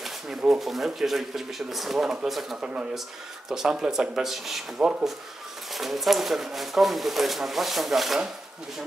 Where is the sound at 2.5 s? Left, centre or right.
Centre.